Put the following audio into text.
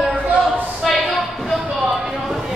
Close. Wait, don't go up. You don't have the.